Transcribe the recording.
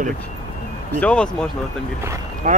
Все возможно в этом мире.